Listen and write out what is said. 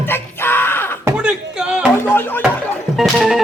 புடிக்கா. ஐயோ, ஐயோ, ஐயோ.